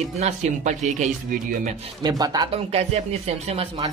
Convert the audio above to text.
इतना simple trick है इस वीडियो में। मैं बताता हूँ कैसे अपनी सैमसंग स्मार्ट।